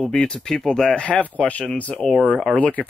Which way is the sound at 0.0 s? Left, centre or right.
Centre.